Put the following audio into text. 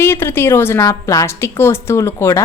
అక్షయ తృతీయ రోజున ప్లాస్టిక్ వస్తువులు కూడా